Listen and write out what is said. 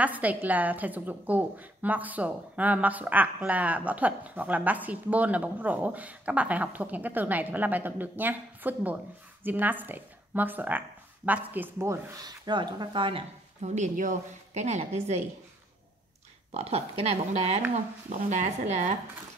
Gymnastics là thể dục dụng cụ, martial art là võ thuật hoặc là basketball là bóng rổ. Các bạn phải học thuộc những cái từ này thì mới làm bài tập được nha. Football, gymnastics, martial art, basketball. Rồi chúng ta coi nè, nó điền vô cái này là cái gì? Võ thuật, cái này bóng đá đúng không? Bóng đá sẽ là.